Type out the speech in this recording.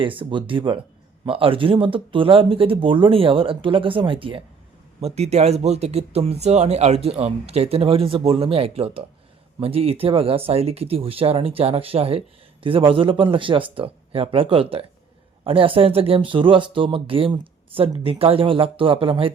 Chess, बुद्धिबळ. मग अर्जुनी म्हणतो, तुला मी कधी बोललो नाही यावर आणि तुला कसं माहिती आहे? मग ती त्यावेळेस बोलते की तुमचं आणि अर्जुन चैतन्य भाऊजींचं बोलणं मी ऐकलं होतं. म्हणजे इथे बघा, सायली किती हुशार आणि चाणाक्ष आहे, तिचं बाजूला पण लक्ष असतं हे आपल्याला कळतं आहे. आणि असा यांचा गेम सुरू असतो. मग गेमचा निकाल जेव्हा लागतो आपल्याला माहीत.